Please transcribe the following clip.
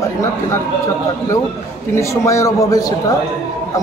পারি না, তেনার ইচ্ছা থাকলেও তিনি সময়ের অভাবে সেটা।